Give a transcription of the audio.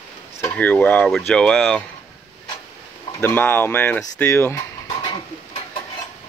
So here we are with Joel, the mild man of steel.